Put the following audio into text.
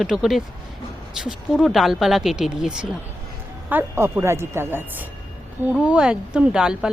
ছোটো করে পুরো ডালপালা কেটে দিয়েছিলাম। আর অপরাজিতা গাছ পুরো একদম ডালপালা।